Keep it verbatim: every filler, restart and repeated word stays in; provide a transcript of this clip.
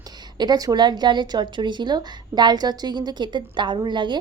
এটা ছোলার ডালের চচ্চড়ি ছিল। ডাল চচ্চড়ি কিন্তু খেতে দারুণ লাগে।